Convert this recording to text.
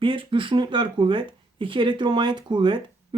1. Güçlü nükleer kuvvet. 2. Elektromanyetik kuvvet.